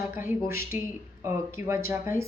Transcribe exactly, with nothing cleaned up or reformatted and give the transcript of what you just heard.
काही गोष्टी किंवा ज्या काही.